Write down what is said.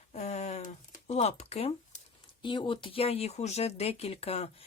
Лапки. І от я їх уже декілька.